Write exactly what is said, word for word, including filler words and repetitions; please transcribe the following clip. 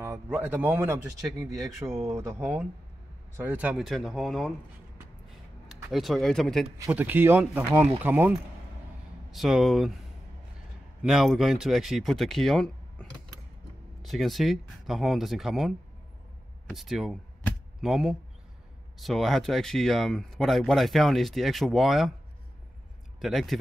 Uh, right at the moment, I'm just checking the actual the horn. So every time we turn the horn on, every time, every time we take, put the key on, the horn will come on. So now we're going to actually put the key on. So you can see the horn doesn't come on. It's still normal. So I had to actually, um, what I what I found is the actual wire that activates.